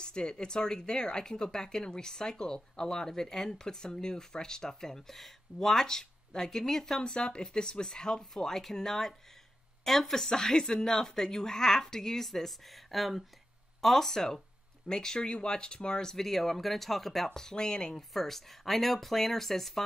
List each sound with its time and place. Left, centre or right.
0.0 s speech: left
7.0 s speech: left
18.1 s speech: centre